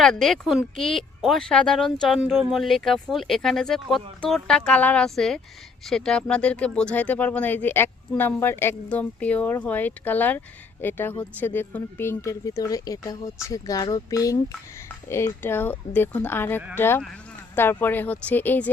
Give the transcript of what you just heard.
দেখুন কি অসাধারণ চন্দ্রমল্লিকা ফুল। এখানে যে কতটা কালার আছে সেটা আপনাদেরকে বোঝাইতে পারবো না। এই যে এক নাম্বার একদম pure white colour, এটা হচ্ছে দেখুন পিঙ্কের ভিতরে, এটা হচ্ছে গাঢ় পিঙ্ক, এটা দেখুন আর একটা। তারপরে হচ্ছে এই যে।